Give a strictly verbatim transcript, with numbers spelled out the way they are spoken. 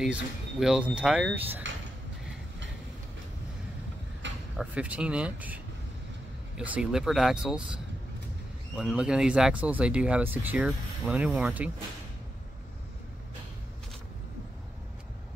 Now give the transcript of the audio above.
These wheels and tires are fifteen inch. You'll see Lippert axles. When looking at these axles, they do have a six-year limited warranty.